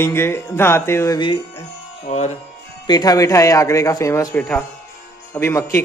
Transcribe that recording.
नहाते हुए भी। और पेठा वेठा है आगरे का फेमस पेठा। अभी मक्खी।